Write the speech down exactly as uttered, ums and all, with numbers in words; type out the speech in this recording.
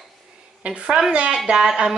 And from that dot, I'm